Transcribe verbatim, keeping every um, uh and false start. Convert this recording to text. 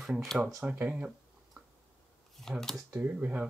Different shots. Okay, yep. We have this dude, we have